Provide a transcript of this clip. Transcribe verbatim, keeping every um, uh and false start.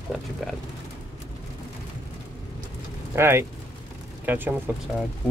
Not too bad. All right. Catch you on the flip side.